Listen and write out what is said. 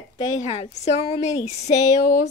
They have so many sales.